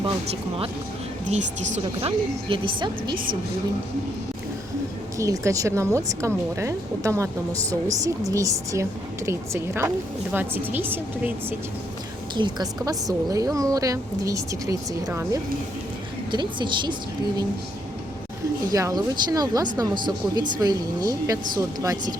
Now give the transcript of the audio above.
Балтік Марк 240 грамів 58 гривень. Кілька Чорноморське море у томатному соусі 230 грамів 28,30. Кілька з квасолею море 230 грамів 36 гривень. Яловичина у власному соку від своєї лінії 520.